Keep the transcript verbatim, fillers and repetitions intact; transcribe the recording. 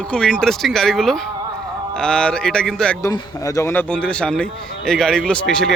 খুব ইন্টারেস্টিং গাড়িগুলো। আর এটা কিন্তু একদম জগন্নাথ মন্দিরের সামনেই এই গাড়িগুলো স্পেশালি।